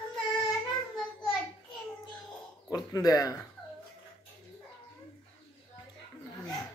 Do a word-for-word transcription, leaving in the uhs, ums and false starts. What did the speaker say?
కొడుతుందే.